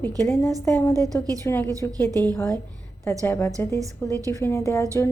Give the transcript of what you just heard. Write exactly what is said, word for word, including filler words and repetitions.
বিকেলের নাস্তায় আমাদের তো কিছু না কিছু খেতেই হয়, তাছাড়া বাচ্চাদের স্কুলে টিফিনে দেওয়ার জন্য।